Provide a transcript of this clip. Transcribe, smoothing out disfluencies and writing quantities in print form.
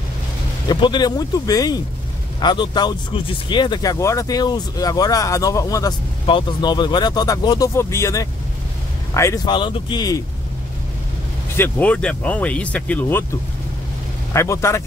Eu poderia muito bem adotar o discurso de esquerda, que agora tem os, agora a nova, uma das pautas novas agora é a tal da gordofobia, né? Aí eles falando que ser gordo é bom, é isso, é aquilo outro. Aí botaram aqui.